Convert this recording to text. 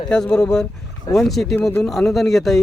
त्याचबरोबर वन शेतीमधून अनुदान घेता येईल.